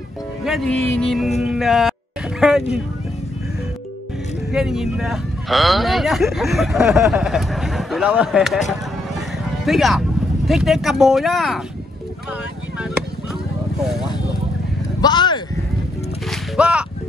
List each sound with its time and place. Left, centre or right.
0.4 s speech: centre
4.5 s speech: centre
9.7 s speech: centre
12.3 s vehicle: centre
15.0 s speech: centre
16.3 s music: centre